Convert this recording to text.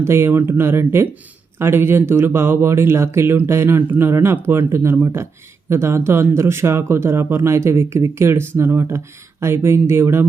ఏమంటున్నారంటే అడవి జంతువులు బావ బాడీని లాక్కెళ్ళి ఉంటాయని అంటున్నారని అప్పు అంటుందన్నమాట. ఇక దాంతో అందరూ షాక్ అవుతారు. అపర్ణ అయితే వెక్కి వెక్కి ఏడుస్తుంది అనమాట. అయిపోయింది దేవుడా.